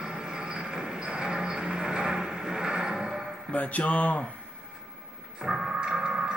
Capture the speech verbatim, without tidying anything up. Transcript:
Ben tiens.